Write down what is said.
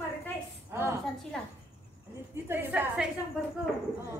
Marites. Oh. Saan sila? Dito sa isang barko.